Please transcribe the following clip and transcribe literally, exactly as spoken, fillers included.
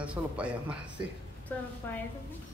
Solo para llamar, sí. Solo para eso, pues.